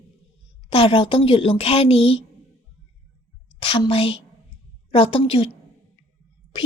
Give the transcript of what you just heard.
แต่เราต้องหยุดลงแค่นี้ ทำไม เราต้องหยุด